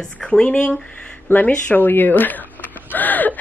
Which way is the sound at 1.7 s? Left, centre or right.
Left.